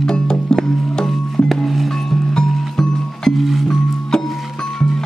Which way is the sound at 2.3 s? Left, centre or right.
Centre.